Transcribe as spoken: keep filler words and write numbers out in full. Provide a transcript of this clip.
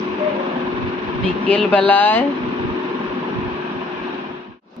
বিকেলবেলায়।